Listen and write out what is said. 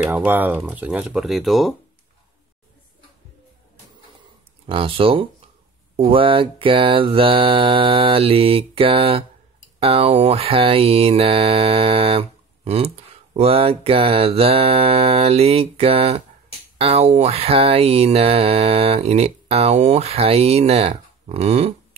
Awal, maksudnya seperti itu. Langsung wa kadzalika auhayna. Wa kadzalika auhayna. Ini auhayna.